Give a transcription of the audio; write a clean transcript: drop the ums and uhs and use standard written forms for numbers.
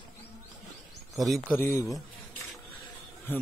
करीब करीब।